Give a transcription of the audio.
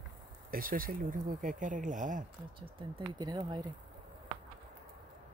Eso es el único que hay que arreglar. El techo está entero y tiene dos aires.